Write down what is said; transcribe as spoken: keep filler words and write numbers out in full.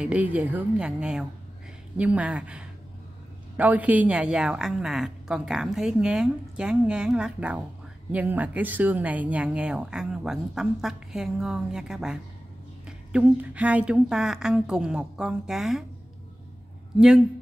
Đi về hướng nhà nghèo. Nhưng mà đôi khi nhà giàu ăn nạc còn cảm thấy ngán, chán ngán lắc đầu. Nhưng mà cái xương này nhà nghèo ăn vẫn tấm tắc khen ngon nha các bạn. Chúng, hai chúng ta ăn cùng một con cá, nhưng.